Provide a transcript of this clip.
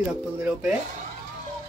It up a little bit.